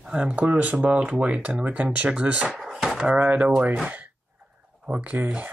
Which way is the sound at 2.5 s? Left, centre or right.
Centre.